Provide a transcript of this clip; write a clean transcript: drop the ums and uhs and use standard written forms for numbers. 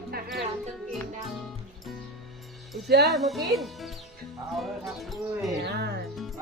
ทหารกางเกงด เสือมากิน เอาเลยครับ อ่า